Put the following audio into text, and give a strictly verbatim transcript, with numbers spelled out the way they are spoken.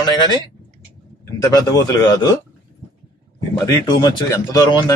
ఉన్నాయి కానీ ఇంత పెద్ద గోతులు కాదు, ఇది మరీ టూ మచ్. ఎంత దూరం ఉంది.